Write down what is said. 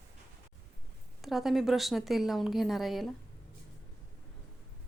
तर आता मी ब्रशनं तेल लावून घेणार आहे याला.